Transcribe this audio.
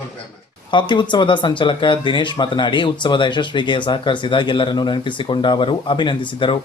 ಹಾಕಿ ಉತ್ಸವದ ಸಂಚಾಲಕ ದಿನೇಶ್ ಮಾತನಾಡಿ, ಉತ್ಸವದ ಯಶಸ್ವಿಗೆ ಸಹಕರಿಸಿದ ಎಲ್ಲರನ್ನೂ ನೆನಪಿಸಿಕೊಂಡ ಅವರು ಅಭಿನಂದಿಸಿದರು.